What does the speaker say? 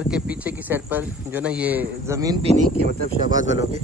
के पीछे की साइड पर जो ना ये ज़मीन भी नहीं कि मतलब शहबाज वालों के।